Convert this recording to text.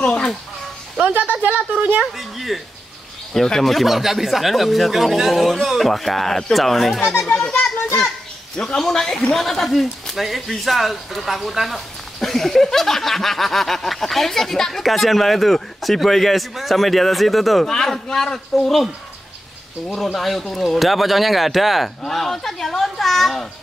Loncat aja lah turunnya. Tinggi. Ya udah mau gimana? Nggak bisa. Nggak bisa turun. Wah, kacau nih. Loncat aja, loncat, loncat. Yo kamu naik gimana tadi? Naiknya bisa, ketakutan kok. Harusnya ditakut. Kasihan banget tuh si boy guys, sampai di atas itu tuh. Larut, larut, turun. Turun, ayo turun. Udah pocongnya nggak ada. Nah, loncat ya loncat.